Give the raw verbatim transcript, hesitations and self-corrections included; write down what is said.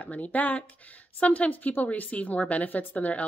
Money back. Sometimes people receive more benefits than they're